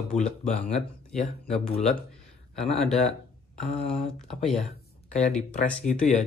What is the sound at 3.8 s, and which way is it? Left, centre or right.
Speech, centre.